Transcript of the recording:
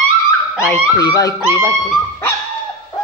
Vai qui, vai qui, vai qui.